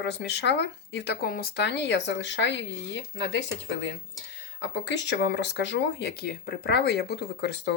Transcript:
Розмішала, і в такому стані я залишаю її на 10 хвилин. А поки що вам розкажу, які приправи я буду використовувати.